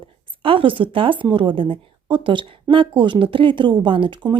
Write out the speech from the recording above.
З агрусу та смородини. Отож, на кожну 3-літрову баночку.